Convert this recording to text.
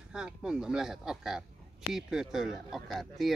Hát mondom, lehet akár csípőtől le, akár.